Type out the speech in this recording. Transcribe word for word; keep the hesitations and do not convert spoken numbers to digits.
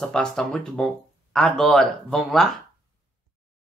A passo tá muito bom. Agora, vamos lá?